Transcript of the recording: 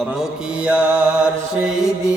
কি আর সেই।